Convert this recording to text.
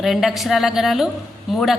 2 అక్షరాల గణాలు, 3.